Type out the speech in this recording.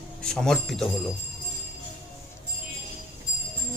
সমর্পিত হলো।